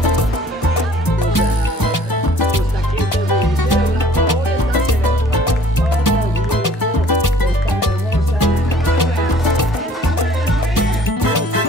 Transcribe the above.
Tus taquitos y celebrando. Hoy está celebrando.